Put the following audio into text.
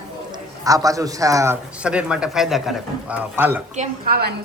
આ પાછું શરીર માટે ફાયદાકારક પાલક. કેમ ખાવાનું?